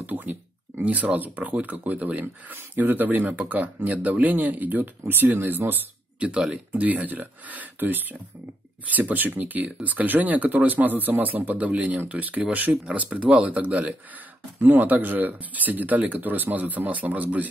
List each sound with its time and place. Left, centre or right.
0.0 s speech: right
6.1 s speech: right
14.6 s speech: right